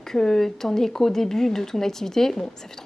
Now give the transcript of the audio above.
Que t'en es qu'au début de ton activité, bon, ça fait 3